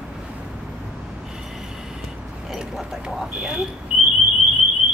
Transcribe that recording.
And you can let that go off again.